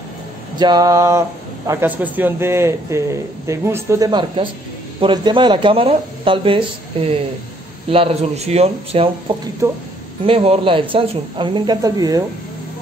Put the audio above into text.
Ya acá es cuestión de gustos de marcas. Por el tema de la cámara, tal vez la resolución sea un poquito mejor la del Samsung. A mí me encanta el video.